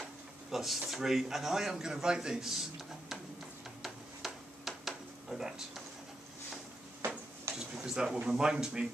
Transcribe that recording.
plus 3, and I am going to write this like that, just because that will remind me.